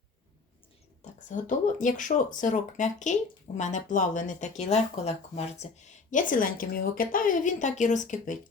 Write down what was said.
Так, готово. Якщо сирок м'який, у мене плавлений такий, легко-легко мажеться, я ціленьким його кидаю, він так і розкипить.